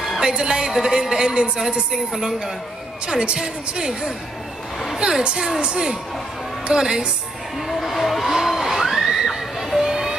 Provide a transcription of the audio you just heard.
They delayed the ending, so I had to sing for longer. Trying to challenge me, huh? Trying to challenge me. Go on, Ace.